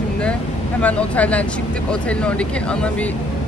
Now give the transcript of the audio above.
Şimdi hemen otelden çıktık. Otelin oradaki ana bir